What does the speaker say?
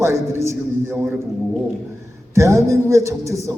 아이들이 지금 이 영화를 보고 대한민국의 정체성.